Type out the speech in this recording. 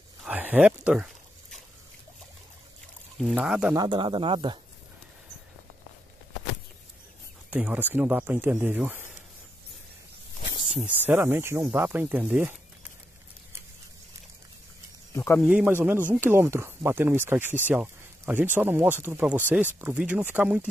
Raptor. Nada, nada, nada, nada. Tem horas que não dá pra entender, viu? Sinceramente, não dá pra entender. Eu caminhei mais ou menos 1 quilômetro batendo isca artificial. A gente só não mostra tudo pra vocês, pro vídeo não ficar muito